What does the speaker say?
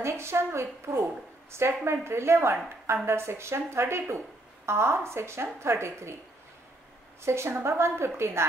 Connection with proved statement relevant under section 32 or section 33. Section number 159.